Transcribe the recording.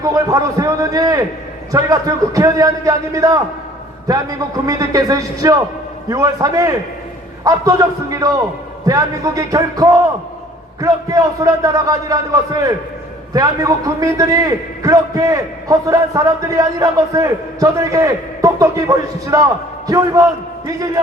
대한민국을 바로 세우는 일, 저희 같은 국회의원이 하는 게 아닙니다. 대한민국 국민들께서 해주십시오. 6월 3일 압도적 승리로 대한민국이 결코 그렇게 허술한 나라가 아니라는 것을, 대한민국 국민들이 그렇게 허술한 사람들이 아니란 것을 저들에게 똑똑히 보여주십시다. 기호 2번 이재명.